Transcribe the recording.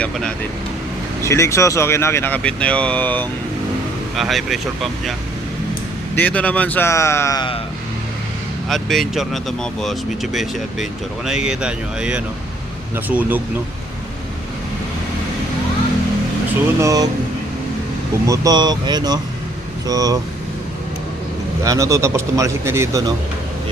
Pa natin. Si Lexus, okay na, kinakabit na yung high pressure pump niya. Dito naman sa Adventure na to mga boss, Mitsubishi Adventure. Kung nakikita nyo, ayan oh, nasunog, no. Nasunog, pumutok, ayan oh. So, ano to, tapos tumalsik na dito, no.